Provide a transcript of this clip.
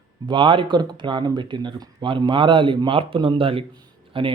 వారి కొరకు ప్రాణం పెట్టినారు. వారు మారాలి, మార్పు నొందాలి అనే.